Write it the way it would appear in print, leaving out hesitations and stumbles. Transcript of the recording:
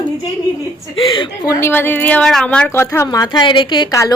নিজেই নিয়ে নিয়েছে। পূর্ণিমা দিদি আবার আমার কথা মাথায় রেখে কালো।